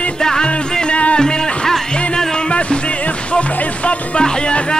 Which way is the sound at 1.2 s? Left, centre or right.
Centre.